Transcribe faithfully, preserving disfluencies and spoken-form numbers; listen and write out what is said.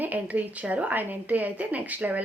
Entry ఇచ్చారు. ఆయన entry అయితే నెక్స్ట్ లెవెల్.